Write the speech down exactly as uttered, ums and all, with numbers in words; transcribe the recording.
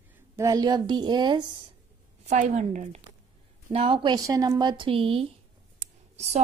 The value of D is five hundred. Now question number three.